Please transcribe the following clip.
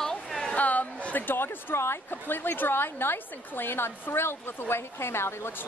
The dog is dry, completely dry, nice and clean. I'm thrilled with the way he came out. He looks